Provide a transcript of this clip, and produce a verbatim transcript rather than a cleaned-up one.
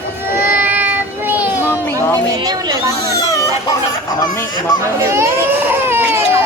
Mummy. Mummy mummy.